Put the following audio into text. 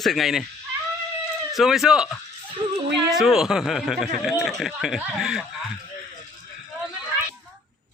สึกไงเนี่ย สู้ไม่สู้ สู้